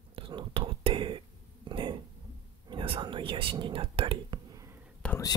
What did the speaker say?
その到底ね、皆さんの癒しになったり楽し